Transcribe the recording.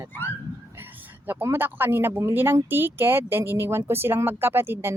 So, pumunta ako kanina, bumili ng ticket, then iniwan ko silang magkapatid na.